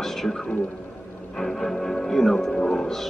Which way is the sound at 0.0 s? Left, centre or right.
Centre.